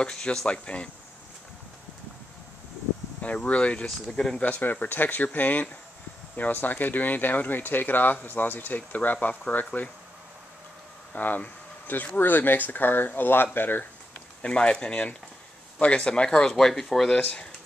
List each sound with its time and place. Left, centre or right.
0.0 s speech: centre
3.2 s speech: left
11.1 s speech: left
14.4 s speech: centre